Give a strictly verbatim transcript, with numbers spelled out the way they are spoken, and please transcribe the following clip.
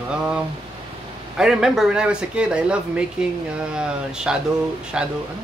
Um, I remember when I was a kid, I loved making uh, shadow, shadow, ano?